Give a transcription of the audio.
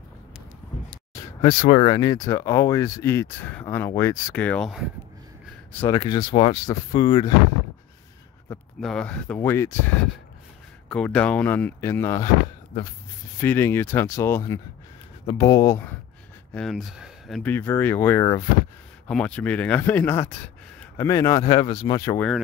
I swear I need to always eat on a weight scale so that I could just watch the food, the weight go down on in the feeding utensil and the bowl, and be very aware of how much I'm eating. I may not have as much awareness.